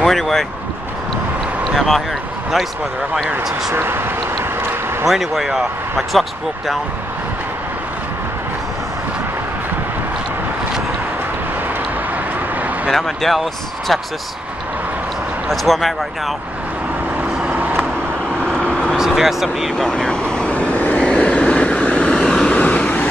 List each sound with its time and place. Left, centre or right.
0.0 s speech: centre
1.8 s a man's voice: centre
3.7 s speech: right
5.0 s a man's voice: centre
12.9 s a man's voice: centre
15.4 s a man's voice: centre
17.5 s vehicle: right
18.5 s vehicle: centre
18.9 s speech: centre
19.9 s vehicle: centre